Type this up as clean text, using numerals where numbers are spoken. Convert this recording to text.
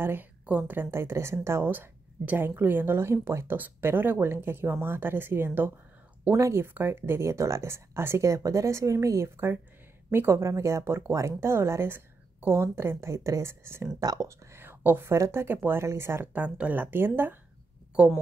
Con 33 centavos, ya incluyendo los impuestos, pero recuerden que aquí vamos a estar recibiendo una gift card de 10 dólares. Así que después de recibir mi gift card, mi compra me queda por 40 dólares con 33 centavos. Oferta que puedes realizar tanto en la tienda como